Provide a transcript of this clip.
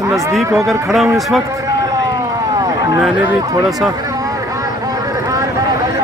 नज़दीक होकर खड़ा हूँ इस वक्त। मैंने भी थोड़ा सा।